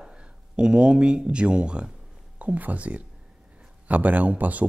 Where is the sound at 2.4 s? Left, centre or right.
Right.